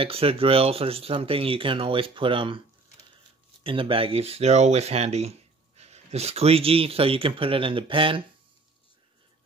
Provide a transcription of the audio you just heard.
Extra drills or something, you can always put them in the baggies. They're always handy. The squeegee, so you can put it in the pen.